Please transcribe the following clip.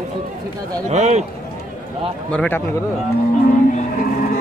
বড় ভাইটা আপনার গরু?